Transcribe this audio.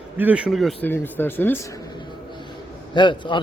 Bir de şunu göstereyim isterseniz. Evet.